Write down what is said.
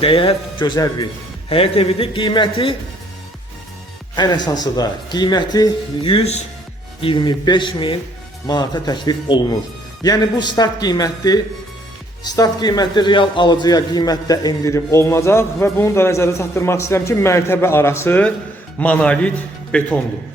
Dəyər gözəl bir həyət evidir. Qiyməti, ən əsası da qiyməti 125 min manata təklif olunur. Yəni bu start qiymətdir. Start qiyməti real alıcıya qiymətdə endirim olunacaq və bunu da nəzərdə çatdırmaq istəyirəm ki, mərtəbə arası monolit betondur.